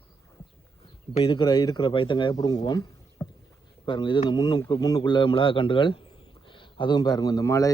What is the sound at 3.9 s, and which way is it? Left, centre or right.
A man's voice, centre.